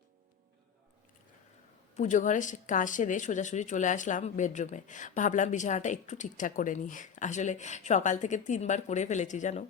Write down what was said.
পুজো ঘরের কাজ সেরে সোজাসুজি চলে আসলাম বেডরুমে। ভাবলাম বিছানাটা একটু ঠিকঠাক করে নিই। আসলে সকাল থেকে তিনবার করে ফেলেছি জানো।